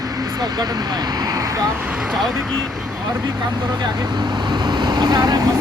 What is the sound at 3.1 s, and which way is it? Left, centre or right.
Speech, right.